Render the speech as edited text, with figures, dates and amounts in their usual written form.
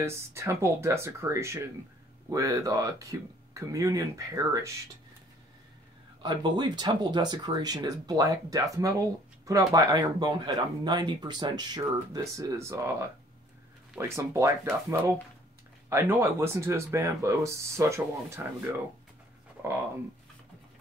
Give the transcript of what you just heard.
Temple Desecration with Communion Perished. I believe Temple Desecration is black death metal put out by Iron Bonehead. I'm 90% sure this is like some black death metal. I know I listened to this band, but it was such a long time ago.